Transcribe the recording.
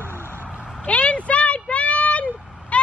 Inside bend!